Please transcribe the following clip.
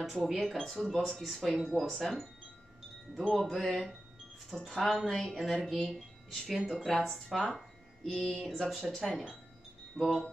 Człowieka cud boski swoim głosem byłoby w totalnej energii świętokradztwa i zaprzeczenia, bo